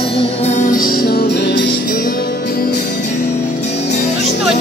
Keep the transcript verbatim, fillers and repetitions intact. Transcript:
Ну что,